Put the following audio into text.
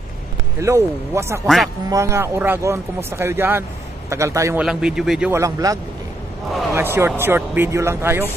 Hello, wasak-wasak mga Uragon, kumusta kayo dyan? Tagal tayong walang video-video, walang vlog. Mga short-short video lang tayo.